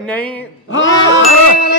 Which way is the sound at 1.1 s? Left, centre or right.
Left.